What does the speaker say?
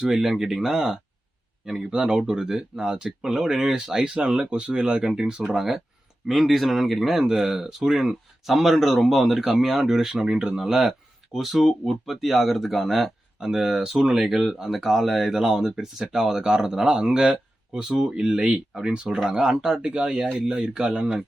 இல்லைன்னு கேட்டிங்கன்னா எனக்கு இப்போ தான் டவுட் வருது. நான் அதை செக் பண்ணல. பட் எனிவேஸ் ஐஸ்லாண்டில் கொசு இல்லாத கண்ட்ரின்னு சொல்கிறாங்க. மெயின் ரீசன் என்னன்னு கேட்டிங்கன்னா, இந்த சூரியன் சம்மர்ன்றது ரொம்ப வந்துட்டு கம்மியான டியூரேஷன் அப்படின்றதுனால கொசு உற்பத்தி ஆகிறதுக்கான அந்த சூழ்நிலைகள், அந்த கால இதெல்லாம் வந்து பெருசாக செட் ஆகாத காரணத்தினால அங்கே கொசு இல்லை அப்படின்னு சொல்கிறாங்க. அண்டார்டிகா ஏன் இல்லை, இருக்கா இல்லைன்னு எனக்கு.